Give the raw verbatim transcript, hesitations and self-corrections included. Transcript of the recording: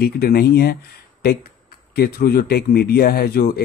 Leaked नहीं है। Take के थ्रू जो टेक मीडिया है, जो।